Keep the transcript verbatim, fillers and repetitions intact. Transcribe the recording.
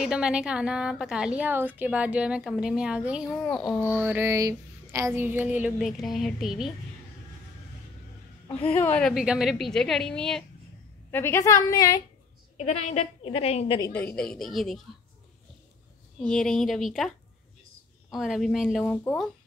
तो मैंने खाना पका लिया, उसके बाद जो है मैं कमरे में आ गई हूँ और एज़ यूजुअल ये लोग देख रहे हैं टीवी और रबीका मेरे पीछे खड़ी हुई है। रबीका सामने आए, इधर आए, इधर इधर आए, इधर इधर इधर इधर। ये देखिए, ये रही रबीका। और अभी मैं इन लोगों को।